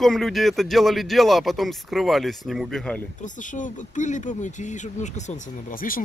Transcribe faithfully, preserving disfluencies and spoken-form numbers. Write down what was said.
Люди это делали дело, а потом скрывались с ним, убегали. Просто что от пыли помыть и чтобы немножко солнца набрался. Видишь, он.